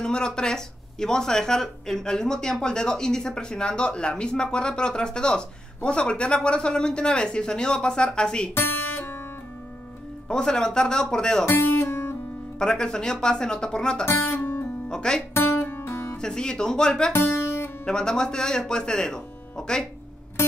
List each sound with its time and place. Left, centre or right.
0.0 s speech: centre
8.5 s music: left
10.2 s speech: centre
11.4 s music: left
12.5 s speech: centre
14.0 s speech: left
14.9 s speech: centre
15.3 s music: left
16.2 s speech: centre
17.1 s music: left
17.8 s speech: centre